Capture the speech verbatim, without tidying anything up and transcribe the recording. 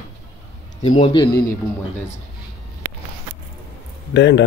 Nimwambie nini? Hebu mueleze. Ndenda.